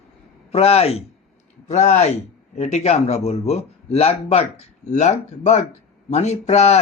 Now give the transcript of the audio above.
প্রায়, প্রায় এটিকে আমরা বলবো লাগবাগ, লাগবাগ মানে প্রায়।